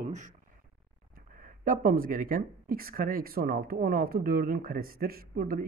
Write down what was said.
Olmuş. Yapmamız gereken x kare eksi 16. 16 4'ün karesidir. Burada bir